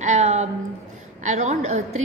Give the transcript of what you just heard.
Around 3.